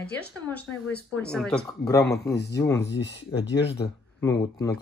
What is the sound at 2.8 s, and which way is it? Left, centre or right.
Speech, left.